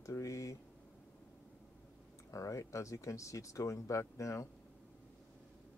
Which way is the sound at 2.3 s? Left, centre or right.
Left.